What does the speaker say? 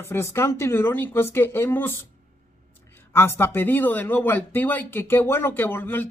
Refrescante y lo irónico es que hemos hasta pedido de nuevo al Tiba y que qué bueno que volvió el